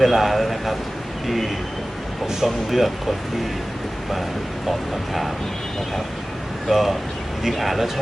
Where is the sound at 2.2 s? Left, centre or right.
Centre.